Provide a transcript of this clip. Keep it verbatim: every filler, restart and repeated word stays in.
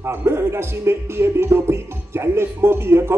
A murder she make baby dopey. Gyal left mo be come.